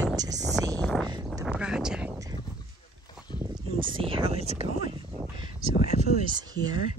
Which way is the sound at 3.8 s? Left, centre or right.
Centre.